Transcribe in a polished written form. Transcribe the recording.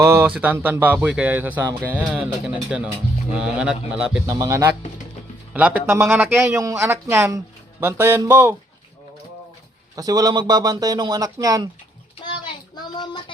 Oh, si Tantan Baboy kaya isasama kaya. Laki ng tiyan, oh. Mga anak, malapit na mga anak. Malapit na mga anak yan, yung anak niyan. Bantayan mo. Kasi walang magbabantay ng anak niyan. Bakit? Mamamatay.